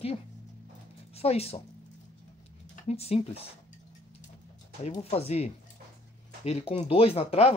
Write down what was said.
Aqui. Só isso, ó. Muito simples. Aí eu vou fazer ele com 2 na trava.